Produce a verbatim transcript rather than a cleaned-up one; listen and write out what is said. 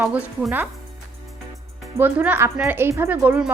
মগজ ভুনা। বন্ধুরা, আপনারা এইভাবে গরুর।